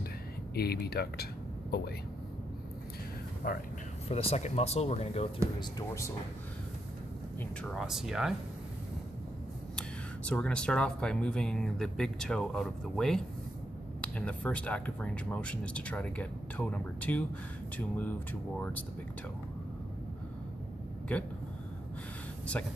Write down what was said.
Abduct away. All right, for the second muscle, we're going to go through is dorsal interossei. So we're going to start off by moving the big toe out of the way. And the first active range of motion is to try to get toe number 2 to move towards the big toe. Good. Second